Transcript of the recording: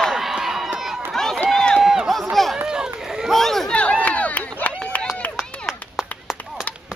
Roosevelt! Roland!